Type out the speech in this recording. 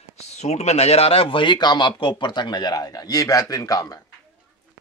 Suit में नजर आ रहा है वही काम आपको ऊपर तक नजर आएगा। ये बेहतरीन काम है।